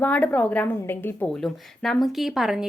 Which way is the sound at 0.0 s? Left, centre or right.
Left.